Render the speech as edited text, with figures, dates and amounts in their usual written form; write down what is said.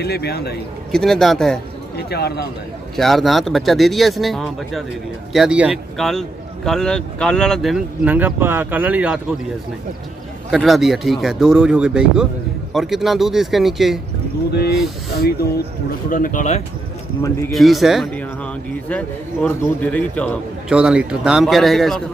पहले ब्याह है। कितने दांत है? ये 4 दांत है। 4 दांत। बच्चा दे दिया इसने? हाँ, बच्चा दे दिया। क्या दिया? ये कल वाला दिन नंगा, कल वाली रात को दिया इसने। कटड़ा दिया, ठीक है। 2 रोज हो गए ब्याई को। और कितना दूध इसके नीचे? दूध अभी तो थोड़ा थोड़ा निकाला है मंडी के। घीस है? मंडी, हाँ घीस है। और दूध दे देगी 14 लीटर। दाम क्या रहेगा इसका?